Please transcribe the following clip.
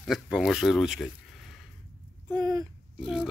Помаши ручкой. Звезда.